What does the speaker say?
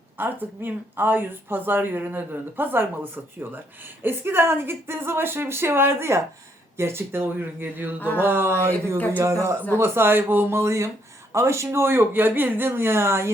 Artık BİM A100 pazar yerine döndü. Pazar malı satıyorlar. Eskiden hani gittiğiniz zaman şöyle bir şey vardı ya. Gerçekten o ürün geliyordu da vay evet, diyordu yani gerçekten güzel. buna sahip olmalıyım. Ama şimdi o yok ya, bildin ya.